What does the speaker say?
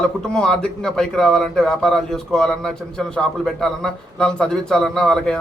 వాళ్ళ కుటుంబం ఆర్థికంగా పైకి రావాలంటే వ్యాపారాలు చేసుకోవాలన్నా, చిన్న చిన్న షాపులు పెట్టాలన్నా, వాళ్ళని చదివించాలన్నా, వాళ్ళకి.